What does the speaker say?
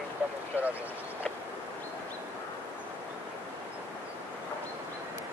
Panu przerabiam.